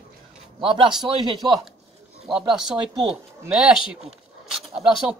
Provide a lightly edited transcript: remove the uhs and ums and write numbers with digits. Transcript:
Um abração aí, gente, ó. Um abração aí pro México. Abração.